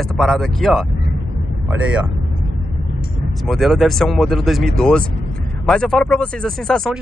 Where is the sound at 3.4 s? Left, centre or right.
Centre.